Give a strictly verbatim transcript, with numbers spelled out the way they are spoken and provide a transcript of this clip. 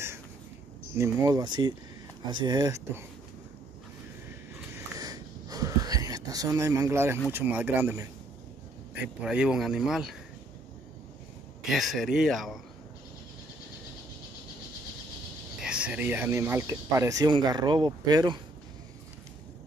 Ni modo, así, así es esto. En esta zona hay manglares mucho más grandes, miren. Hay por ahí un animal. ¿Qué sería? ¿Qué sería ese animal? Que parecía un garrobo, pero